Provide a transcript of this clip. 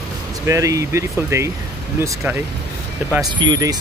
It's very beautiful day, blue sky. The past few days.